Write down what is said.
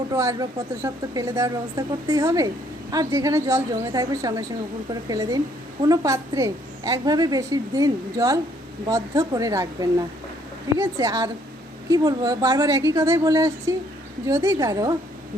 আসবাবপত্র সব তো ফেলে দেওয়ার ব্যবস্থা করতেই হবে। আর যেখানে জল জমে থাকবে সঙ্গে সঙ্গে উপর করে ফেলে দিন। কোনো পাত্রে একভাবে বেশি দিন জল বদ্ধ করে রাখবেন না, ঠিক আছে? আর কি বলবো, বারবার একই কথাই বলে আসছি, যদি কারো।